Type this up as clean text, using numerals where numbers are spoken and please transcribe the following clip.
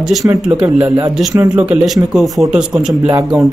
అడ్జస్ట్మెంట్లోకి వెళ్ళాలి. అడ్జస్ట్మెంట్లోకి వెళ్ళేసి మీకు ఫొటోస్ కొంచెం బ్లాక్గా ఉంటే.